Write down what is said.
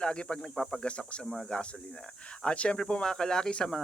Lagi pag nagpapagas ako sa mga gasolina. At syempre po mga kalaki, sa mga